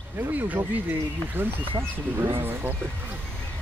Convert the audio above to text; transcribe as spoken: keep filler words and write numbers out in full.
Mais oui, aujourd'hui, les, les jeunes, c'est ça, c'est les jeunes. Ouais, ouais.